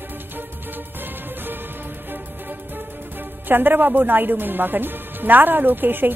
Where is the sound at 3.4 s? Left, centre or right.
Right.